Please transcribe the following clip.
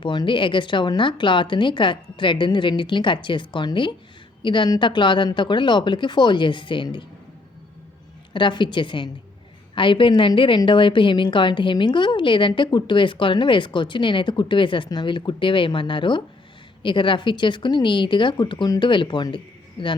పోండి. ఎగస్ట్రా ఉన్న క్లాత్ని థ్రెడ్ని రెండింటిని కట్ చేసుకోండి. ఇదంతా క్లాత్ అంతా కూడా లోపలికి ఫోల్డ్ చేసేయండి, రఫ్ ఇచ్చేసేయండి. అయిపోయిందండి. రెండో వైపు హెమ్మింగ్ కావాలంటే హెమ్మింగ్, లేదంటే కుట్టు వేసుకోవాలన్నా వేసుకోవచ్చు. నేనైతే కుట్టు వేసేస్తున్నాను, వీళ్ళు కుట్టే వేయమన్నారు. ఇక రఫ్ ఇచ్చేసుకుని నీట్గా కుట్టుకుంటూ వెళ్ళిపోండి. ఇదంతా.